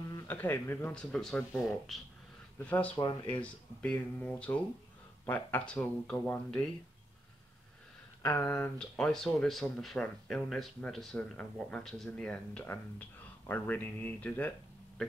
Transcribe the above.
Okay, moving on to the books I bought. The first one is Being Mortal by Atul Gawande. And I saw this on the front, Illness, Medicine and What Matters in the End, and I really needed it.